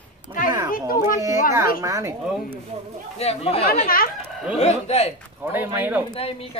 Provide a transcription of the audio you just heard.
ไก่ที่ตู้มันตัว กล้ามานี่ เนี่ย มาแล้วนะ ได้ เขาได้ไหมหรอ ได้มีไก่